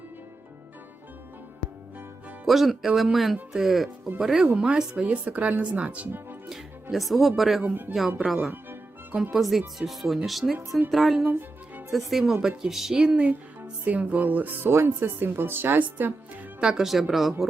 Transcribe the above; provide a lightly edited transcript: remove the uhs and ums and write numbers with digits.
Кожен елемент оберегу має своє сакральне значення. Для свого оберегу я обрала композицію соняшник центральну. Це символ батьківщини, символ сонця, символ щастя. Також я брала.